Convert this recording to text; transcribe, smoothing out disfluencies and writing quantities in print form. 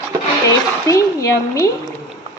Tasty yummy.